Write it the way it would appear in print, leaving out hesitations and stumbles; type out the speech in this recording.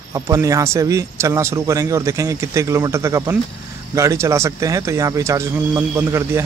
अपन यहाँ से अभी चलना शुरू करेंगे और देखेंगे कितने किलोमीटर तक अपन गाड़ी चला सकते हैं। तो यहाँ पे चार्जिंग बंद कर दिया है।